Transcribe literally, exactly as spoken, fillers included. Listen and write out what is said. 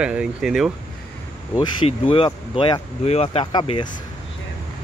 Entendeu? Oxi, doeu, dói, doeu até a cabeça.